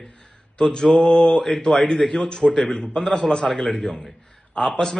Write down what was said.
तो जो एक दो आईडी देखी, वो छोटे बिल्कुल 15-16 साल के लड़के होंगे, आपस में।